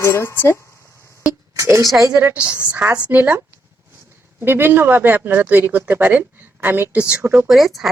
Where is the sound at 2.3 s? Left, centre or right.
Centre.